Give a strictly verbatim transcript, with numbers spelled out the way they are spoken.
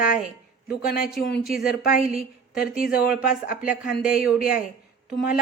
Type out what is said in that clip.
आहे. दुकानाची उंची जर पाहिली तर ती जवळपास आपल्या खांद्या एवढी आहे. तुम्हाला.